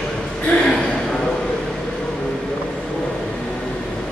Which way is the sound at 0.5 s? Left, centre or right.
Centre.